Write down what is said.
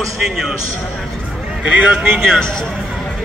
Niños, queridas niñas.